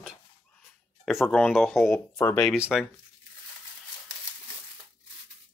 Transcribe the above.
If we're going the whole fur babies thing.